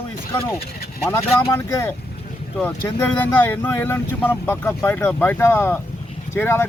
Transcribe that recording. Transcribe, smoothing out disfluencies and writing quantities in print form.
ఇసుకను మన గ్రామానికే చెందే విధంగా ఎన్నో ఏళ్ళ నుంచి మనం బయట చేర్యాల.